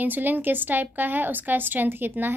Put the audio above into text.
Insulin किस type का है, उसका स्ट्रेंथ कितना है।